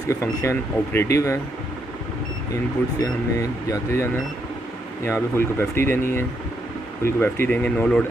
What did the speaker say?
इसके function operative हैं। Input से हमने जाते जाना है, यहाँ पे फुल कैपेसिटी देनी है, फुल कैपेसिटी देंगे, नो लोड।